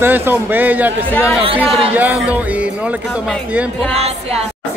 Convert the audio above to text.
Ustedes son bellas, que sigan así brillando y no le quito más tiempo. Gracias.